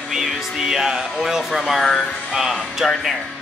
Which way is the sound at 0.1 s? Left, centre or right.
Centre.